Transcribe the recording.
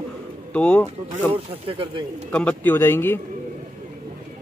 तो थोड़े और सस्ते कर देंगे, कम बत्ती हो जाएंगी।